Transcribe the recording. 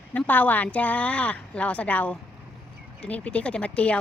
น้ำปลาหวานจ้า รอสะเดา ทีนี้พี่ติ๊กก็จะมาเจียว